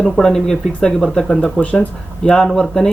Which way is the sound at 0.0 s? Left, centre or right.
Centre.